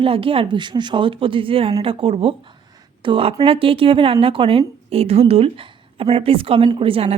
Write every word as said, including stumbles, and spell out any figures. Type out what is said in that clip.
লাগে আর ভীষণ সহজ পদ্ধতিতে রান্নাটা করব। তো আপনারা কে কীভাবে রান্না করেন এই ধুন্দুল, আপনারা প্লিজ কমেন্ট করে জানাবেন।